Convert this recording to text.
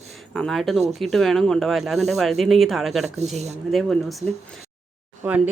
നന്നായിട്ട് നോക്കിയിട്ട് വേണം കൊണ്ടുപോകാൻ, അല്ലാന്നുണ്ടെങ്കിൽ വഴുതിയിട്ടുണ്ടെങ്കിൽ താഴെ കിടക്കും ചെയ്യും. അങ്ങനെ പൊന്നൂസിന് വണ്ടി.